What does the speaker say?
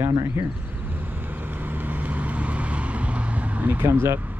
Down right here. And he comes up.